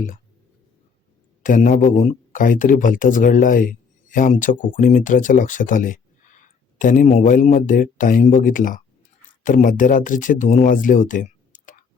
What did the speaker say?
त्यांना बघून काहीतरी भलतंच घडलं आहे हे आमच्या कोकणी मित्राच्या लक्षात आले. त्याने मोबाईलमध्ये टाईम बघितला तर मध्यरात्रीचे 2 वाजले होते.